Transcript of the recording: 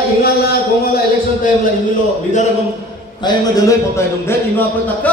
Ingala, gongala election time la imilo leader kom time déloi potai dung. Dé ima pé takam.